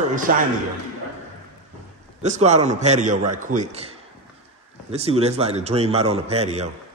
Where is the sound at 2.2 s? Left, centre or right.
Centre.